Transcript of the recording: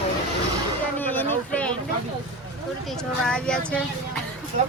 અને એની ફ્રેન્ડ કુર્તી જોવા આવ્યા છે.